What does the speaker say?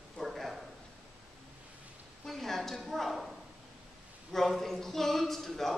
forever. We had to grow. Growth includes developing.